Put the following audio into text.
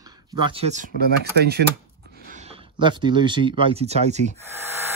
Ratchet with an extension. Lefty loosey, righty tighty.